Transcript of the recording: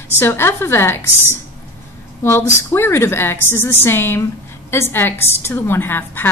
So f of x, well, the square root of x is the same as x to the 1/2 power.